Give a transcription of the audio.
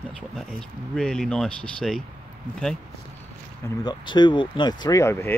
That's what that is. Really nice to see. Okay, and we've got two, no, three over here.